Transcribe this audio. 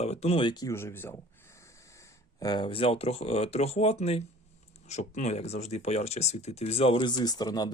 Ну, який вже взяв. Взяв 3-ваттний, щоб, ну, як завжди, поярче світити. Взяв резистор на